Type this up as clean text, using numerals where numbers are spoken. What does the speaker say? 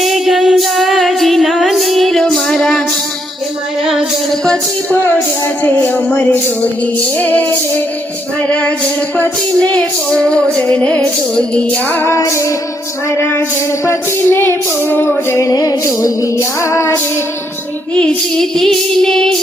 ગંગાજીના નીર મારા, કે મારા ગણપતિ પોઢ્યા છે અમર ઢોલીએ રે, મારા ગણપતિને પોઢણ ઢોલિયા રે, મારા ગણપતિને પોઢણ ઢોલિયા રે. સીધી સીધીને.